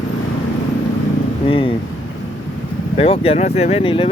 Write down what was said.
นี่ แต่ก็เขียนว่าเซเว่นอีเล